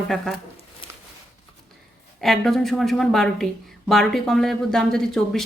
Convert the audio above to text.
টাকা। এক ডজন সমান সমান 12টি। 12টি কমলালেবুর দাম যদি 24।